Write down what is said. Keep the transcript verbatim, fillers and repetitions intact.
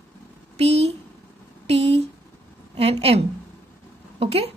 P, T and M. Okay.